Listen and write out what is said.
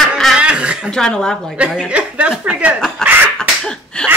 I'm trying to laugh like that. That's pretty good.